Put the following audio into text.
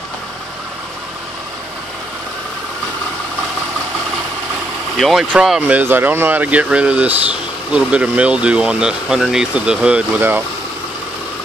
The only problem is I don't know how to get rid of this little bit of mildew on the underneath of the hood without